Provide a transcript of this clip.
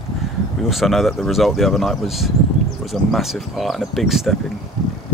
We also know that the result the other night was a massive part and a big step in.